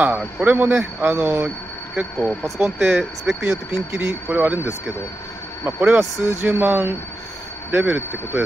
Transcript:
これもね、結構パソコンってスペックによってピンキリ、これはあるんですけど、これは数十万レベルってことで。